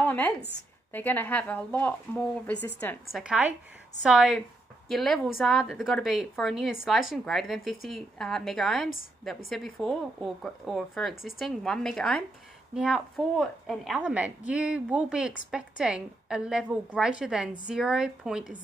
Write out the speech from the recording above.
Elements, they're going to have a lot more resistance, okay? So your levels are that they've got to be, for a new installation, greater than 50 megaohms that we said before, or for existing, 1 megaohm. Now, for an element, you will be expecting a level greater than 0.01.